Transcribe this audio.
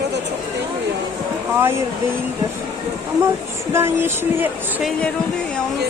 Da çok değil mi ya? Hayır, değildir. Ama şuradan yeşil şeyler oluyor ya, onu.